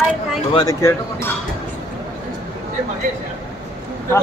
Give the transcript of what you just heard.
Bye, take care.